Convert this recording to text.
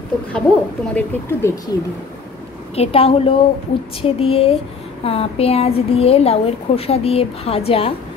তো খাবো, তোমাদেরকে একটু দেখিয়ে দিই। এটা হলো উচ্ছে দিয়ে, পেঁয়াজ দিয়ে, লাউয়ের খোসা দিয়ে ভাজা।